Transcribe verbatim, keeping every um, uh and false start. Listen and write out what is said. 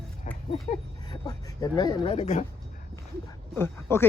เห็นไหมเห็นไหมเดี๋ยวกัน โอเค.